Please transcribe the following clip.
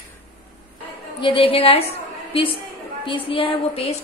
ये देखिए guys, piece लिया है वो पेस्ट।